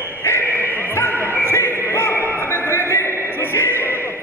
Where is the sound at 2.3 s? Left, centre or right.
Left.